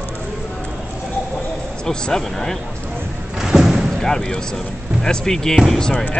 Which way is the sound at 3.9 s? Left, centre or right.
Centre.